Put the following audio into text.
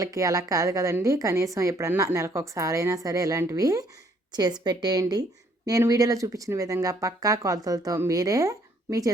అలా కాదు కదండి, కనీసం ఎప్పుడన్నా నెలకు ఒకసారైనా సరే ఇలాంటివి చేసి పెట్టేయండి. నేను వీడియోలో చూపించిన విధంగా పక్కా కొలతలతో మీరే మీ